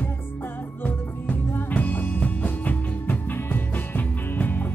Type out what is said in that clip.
Estar dormida.